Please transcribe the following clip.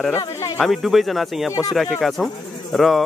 हामी दुवैजना चाहिँ यहाँ बसिराखेका छौँ र।